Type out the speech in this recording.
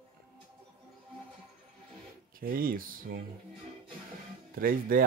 Que isso? 3D.